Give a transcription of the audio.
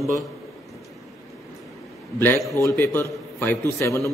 Number, black whole paper 5 to 7 number.